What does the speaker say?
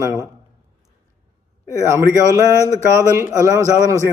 அமெரிக்காவில் இந்த காதல் அதெல்லாம் சாதாரண விஷயம்.